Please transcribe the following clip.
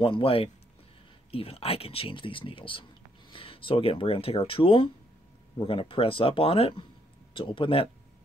One way, even I can change these needles. So again, we're going to take our tool, we're going to press up on it to open that.